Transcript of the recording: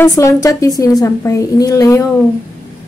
Loncat di sini sampai ini Leo.